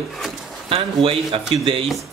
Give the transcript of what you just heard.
And wait a few days.